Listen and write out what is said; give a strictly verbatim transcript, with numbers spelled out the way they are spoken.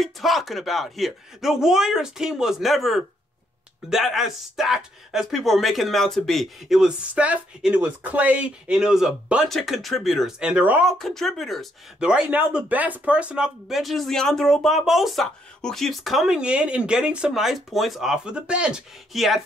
Talking about here? The Warriors team was never that as stacked as people were making them out to be. It was Steph, and it was Klay, and it was a bunch of contributors, and they're all contributors. The, right now, the best person off the bench is Leandro Barbosa, who keeps coming in and getting some nice points off of the bench. He had